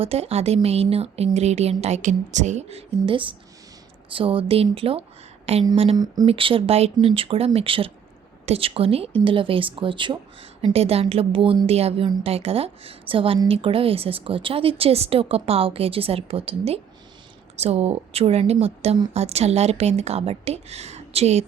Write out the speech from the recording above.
అదే main ingredient I can say in this. So దీంట్లో and మనం మిక్చర్ బయట నుంచి కూడా మిక్చర్ తెచ్చుకొని ఇందులో వేసుకోవచ్చు. అంటే దాంట్లో బూందీ అవి ఉంటాయి కదా, సో అవన్నీ కూడా వేసేసుకోవచ్చు. అది జస్ట్ ఒక పావు కేజీ సరిపోతుంది. సో చూడండి, మొత్తం అది చల్లారిపోయింది కాబట్టి.